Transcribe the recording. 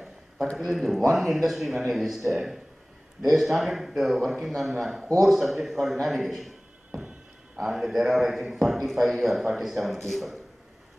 Particularly the one industry when I visited, they started working on a core subject called navigation. And there are, I think, 45 or 47 people.